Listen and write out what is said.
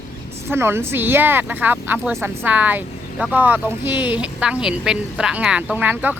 ถนนสี่แยกนะครับอำเภอสันทราย แล้วก็ตรงที่ตั้งเห็นเป็นตระหง่านตรงนั้นก็